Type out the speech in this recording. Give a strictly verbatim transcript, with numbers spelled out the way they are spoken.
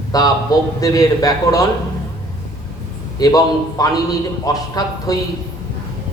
তা বোপদেবের ব্যাকরণ এবং পাণিনির অষ্টাধ্যায়ী।